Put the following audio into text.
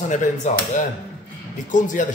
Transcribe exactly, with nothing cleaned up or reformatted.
Ne pensate, eh? Il consigliate.